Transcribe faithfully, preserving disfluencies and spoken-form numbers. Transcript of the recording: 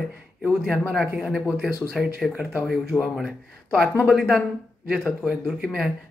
એવું ધ્યાનમાં રાખી અને પોતે સુસાઇડ છે કરતા હોય એવું જોવા મળે. તો આત્મબલિદાન જે થતું હોય દુર્ખીમે.